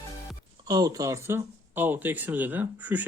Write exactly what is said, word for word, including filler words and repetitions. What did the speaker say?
Out artı out eksimize de şu şekilde.